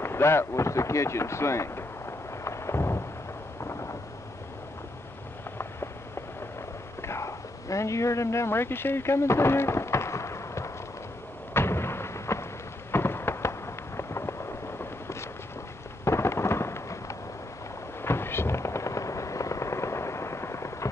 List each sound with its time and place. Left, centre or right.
0.0 s a sound: left
3.6 s thunder: left
7.0 s a sound: left
12.9 s fireworks: left
16.0 s thunder: left
18.0 s fireworks: left